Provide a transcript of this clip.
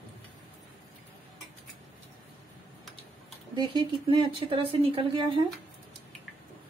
देखिए कितने अच्छे तरह से निकल गया है।